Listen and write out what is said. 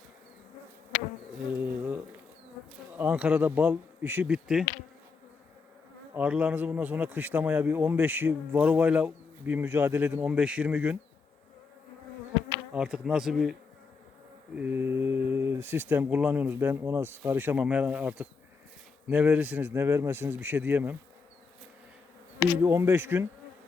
Ankara'da bal işi bitti. Arılarınızı bundan sonra kışlamaya bir 15 varovayla bir mücadele edin 15-20 gün. Artık nasıl bir sistem kullanıyorsunuz ben ona karışamam. Her artık ne verirsiniz ne vermezsiniz bir şey diyemem. Biz bir 15 gün.